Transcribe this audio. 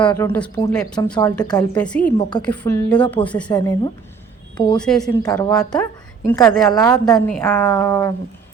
2 స్పూన్ల Epsom salt కలిపేసి ఈ మొక్కకి ఫుల్గా పోసేసాను నేను. పోసేసిన తర్వాత ఇంకా అది అలా దాన్ని.